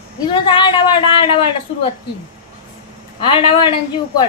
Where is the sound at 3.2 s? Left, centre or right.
Centre.